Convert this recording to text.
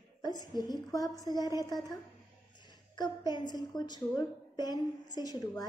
बस यही ख्वाब सजा रहता था। कब पेंसिल को छोड़ पेन से शुरुआत।